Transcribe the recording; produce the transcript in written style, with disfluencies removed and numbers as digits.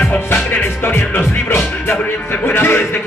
Con sangre la historia en los libros, la violencia emperadores de.